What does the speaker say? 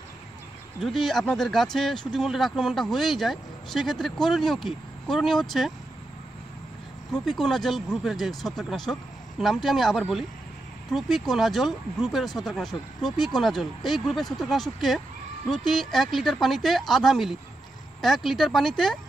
যদি আপনাদের গাছে শুটি মোল্ডের আক্রমণটা হয়েই যায়, সেক্ষেত্রে করণীয় কি? করণীয় হচ্ছে প্রোপিকোনাজল গ্রুপের যে ছত্রাকনাশক, নামটি আমি আবার বলি, প্রোপিকোনাজল গ্রুপের ছত্রাকনাশক, প্রোপিকোনাজল এই গ্রুপের ছত্রাকনাশককে প্রতি 1 লিটার পানিতে আধা মিলি, 1 লিটার পানিতে